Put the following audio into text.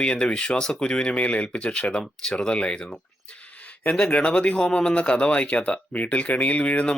എന്റെ വിശ്വാസക്കുരുവിനുമേൽ ഏൽപ്പിച്ച ക്ഷതം ചെറുതല്ലായിരുന്നു. എന്റെ ഗണപതി ഹോമം എന്ന കഥ വായിക്കാത്ത, വീട്ടിൽ കെണിയിൽ വീഴുന്ന